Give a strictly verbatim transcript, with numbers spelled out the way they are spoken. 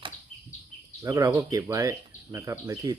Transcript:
แล้วเราก็เก็บไว้นะครับในที่